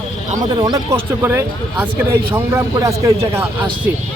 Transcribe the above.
আমাদের অনেক কষ্ট করে আজকের এই সংগ্রাম করে আজকে এই জায়গা আসছি।